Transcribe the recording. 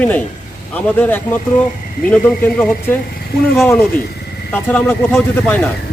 নেই। আমাদের একমাত্র বিনোদন কেন্দ্র হচ্ছে পুনর্ভবা নদী, তাছাড়া আমরা কোথাও যেতে পাই না।